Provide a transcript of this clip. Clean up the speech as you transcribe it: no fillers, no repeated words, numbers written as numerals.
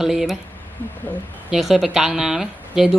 ะเลไหม ไม่เคย ยายเคยไปกลางนาไหมยายดู